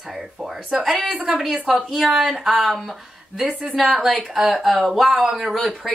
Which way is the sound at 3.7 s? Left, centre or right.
Centre.